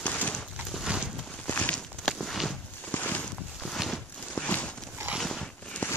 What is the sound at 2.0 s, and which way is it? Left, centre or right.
Walk, centre.